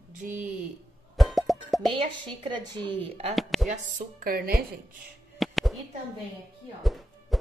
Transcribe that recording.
De meia xícara de açúcar, né, gente? E também aqui, ó.